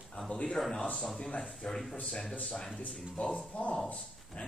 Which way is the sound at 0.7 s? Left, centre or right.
Left.